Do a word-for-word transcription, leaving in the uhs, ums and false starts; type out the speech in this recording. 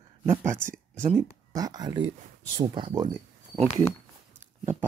N ap pati. Mezanmi, pa ale san w pa abòne. Ok? N ap.